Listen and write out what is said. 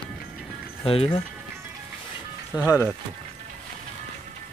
Hører du det? Så her er det.